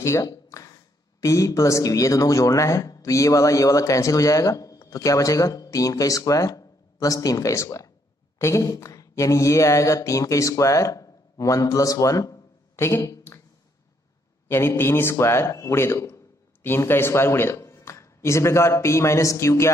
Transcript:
देखिएगा P plus Q ये दोनों को जोड़ना है, तो ये वाला ये वाला कैंसिल हो जाएगा, तो क्या बचेगा 3 का स्क्वायर प्लस 3 का स्क्वायर, ठीक है। यानी ये आएगा 3 का स्क्वायर 1 प्लस 1, ठीक है, यानी 3 स्क्वायर गुणे 2, 3 का स्क्वायर गुणे 2। इसी प्रकार P minus Q क्या।